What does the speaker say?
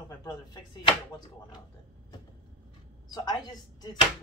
If my brother fixed these or what's going on with it. So I just did some.